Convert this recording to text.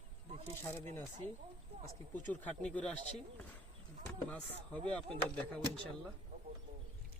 দেখি সারাদিন আছি, আজকে প্রচুর খাটনি করে আসছি, মাছ হবে আপনাদের দেখাবো ইনশাল্লাহ।